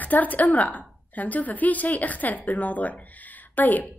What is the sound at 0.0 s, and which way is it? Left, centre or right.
A woman's voice, left.